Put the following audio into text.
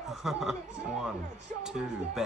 1, 2.